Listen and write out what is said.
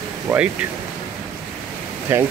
Right? Thank.